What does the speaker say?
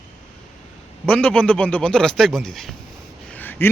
ಬಂದು ಬಂದು ಬಂದು ಬಂದು ರಸ್ತೆಗೆ ಬಂದಿದೆ.